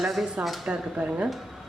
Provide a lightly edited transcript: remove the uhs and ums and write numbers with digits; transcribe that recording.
நல்லாவே சாஃப்டாக இருக்குது பாருங்கள்.